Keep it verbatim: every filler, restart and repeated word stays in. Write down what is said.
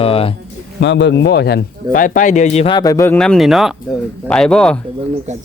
ยมาเบิ่งบ่ฉันไปไปเดี๋ยวสิพาไปเบิ่งน้ำนี่เนาะ โดย ไปบ่ ไปเบิ่งนำกัน.